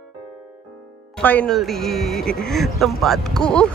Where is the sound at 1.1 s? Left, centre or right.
Centre.